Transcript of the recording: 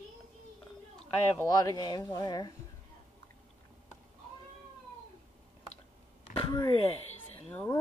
I have a lot of games on here. Prison.